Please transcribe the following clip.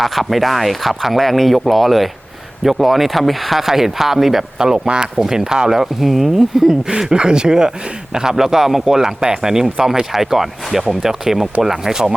ขับไม่ได้ขับครั้งแรกนี่ยกล้อเลย ยกล้อนี่ถ้าใครเห็นภาพนี่แบบตลกมาก ผมเห็นภาพแล้ว เหลือเชื่อนะครับ แล้วก็บังโคลนหลังแตกนะนี่ผมซ่อมให้ใช้ก่อน เดี๋ยวผมจะเคลมบังโคลนหลังให้เขา